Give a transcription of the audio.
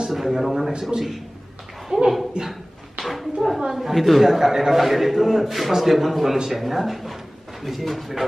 Sebagai ruangan eksekusi. Ini? Ya. Itu apa? Itu. Ya, Kak, yang kakak lihat itu pas dia bunuh manusianya di sini mereka.